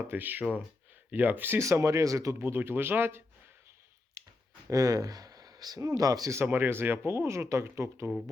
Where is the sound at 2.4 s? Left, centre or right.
Right.